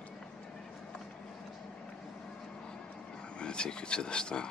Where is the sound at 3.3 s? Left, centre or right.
Centre.